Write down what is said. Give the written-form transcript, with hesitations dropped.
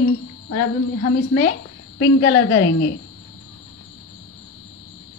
और अब हम इसमें पिंक कलर करेंगे।